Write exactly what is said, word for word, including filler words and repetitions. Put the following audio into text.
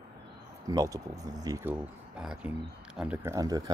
Multiple vehicle parking, under, under.